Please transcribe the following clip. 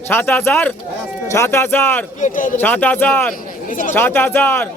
7000, 7000, 7000, 7000।